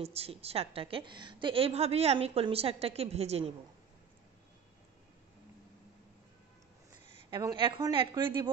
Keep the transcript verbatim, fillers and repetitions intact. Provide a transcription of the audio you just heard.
নিচ্ছি শাকটাকে। তো এইভাবেই আমি কলমি শাকটাকে ভেজে নেব। এবং এখন অ্যাড করে দিব।